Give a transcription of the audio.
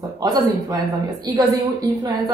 Az az influenza, ami az igazi influenza.